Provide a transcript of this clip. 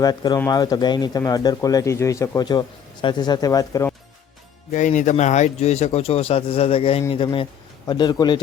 વાત કરવામાં આવે તો ગાયની તમે અડર ક્વોલિટી જોઈ શકો છો. સાથે સાથે વાત કરવા ગાયની તમે હાઇટ જોઈ શકો છો. સાથે સાથે ગાયની તમે અડર ક્વોલિટી.